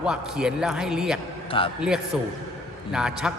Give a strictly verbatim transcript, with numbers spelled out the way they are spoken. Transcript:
ว่าเขียนแล้วให้เรียก ครับ เรียกสูตรนะชัก